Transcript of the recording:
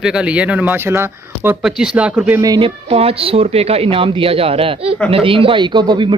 रुपये का लिया इन्होंने माशाल्लाह, और 25 लाख रुपए में इन्हें 500 रुपये का इनाम दिया जा रहा है नदीम भाई को, वो भी।